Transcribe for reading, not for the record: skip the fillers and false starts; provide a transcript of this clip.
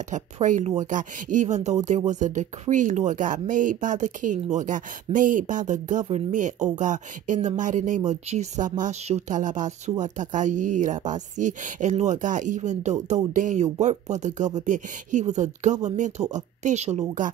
To pray, Lord God, even though there was a decree, Lord God, made by the king, Lord God, made by the government, oh God, in the mighty name of Jesus. And Lord God, even though Daniel worked for the government, he was a governmental official, oh God.